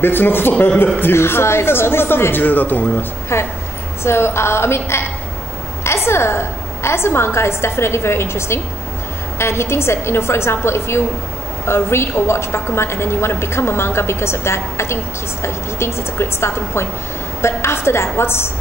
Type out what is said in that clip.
別のことなんだっていう、そこが多分重要だと思います。はい。So, I mean, as a manga, it's definitely very interesting. And he thinks that, for example, if you read or watch Bakuman and then you want to become a manga because of that, I think he thinks it's a great starting point. But after that, what's